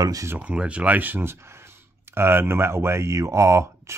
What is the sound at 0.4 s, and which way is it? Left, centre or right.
Speech, centre.